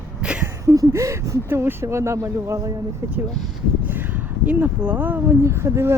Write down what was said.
Тому що вона малювала, я не хотіла. І на плавання ходила.